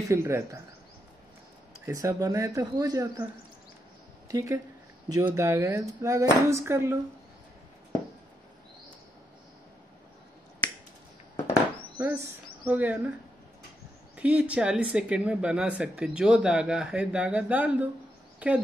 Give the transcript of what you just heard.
Feel रहता, ऐसा बनाए तो हो जाता। ठीक है, जो धागा है धागा यूज कर लो, बस हो गया ना। 30-40 सेकेंड में बना सकते। जो धागा है धागा डाल दो, क्या।